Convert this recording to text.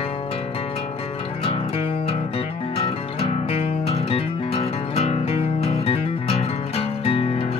(no speech)